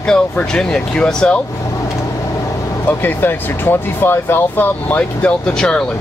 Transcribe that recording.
Echo, Virginia, QSL? Okay, thanks. You're 25 Alpha, Mike Delta Charlie.